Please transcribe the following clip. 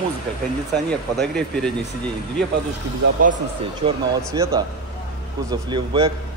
Музыка, кондиционер, подогрев передних сидений, две подушки безопасности черного цвета, кузов лифтбэк.